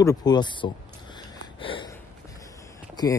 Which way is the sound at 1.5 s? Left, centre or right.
Centre.